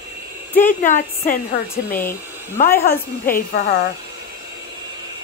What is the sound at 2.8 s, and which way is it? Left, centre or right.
Speech, left.